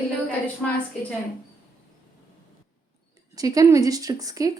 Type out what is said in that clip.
Karishma's kitchen. Chicken మెజిస్ట్రిక్స్కి.